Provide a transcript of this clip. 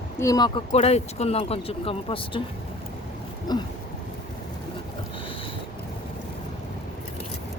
ఈ మొక్కకు కూడా ఇచ్చుకుందాం కొంచెం కంపోస్ట్.